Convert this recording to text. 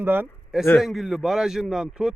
Esengüllü Barajı'ndan tut.